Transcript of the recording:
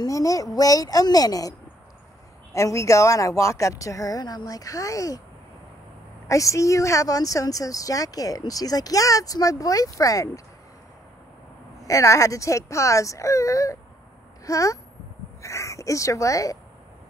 Minute, wait a minute. And we go and I walk up to her and I'm like, hi, I see you have on so-and-so's jacket. And she's like, yeah, it's my boyfriend. And I had to take pause. Huh? Is your what?